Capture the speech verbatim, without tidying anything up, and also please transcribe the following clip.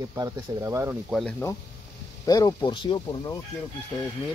Qué partes se grabaron y cuáles no. Pero por sí o por no, quiero que ustedes miren.